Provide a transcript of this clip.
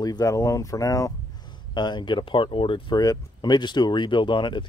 Leave that alone for now and get a part ordered for it. I may just do a rebuild on it at the